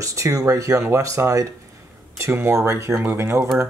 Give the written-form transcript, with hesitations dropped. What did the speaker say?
There's two right here on the left side, two more right here moving over.